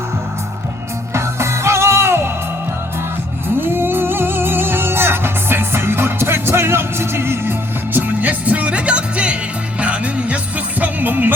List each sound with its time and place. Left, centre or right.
1.1 s music: right
3.6 s music: right
7.9 s music: right